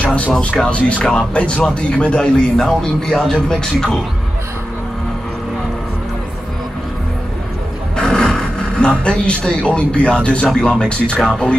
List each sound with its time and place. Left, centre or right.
0.0 s music: left
0.7 s a man's voice: left
2.5 s speech: centre
8.0 s a sound: centre
10.0 s a man's voice: left
11.1 s speech: centre